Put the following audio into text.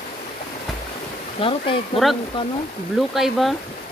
Klaro kay Murag kano? Blue kay ba?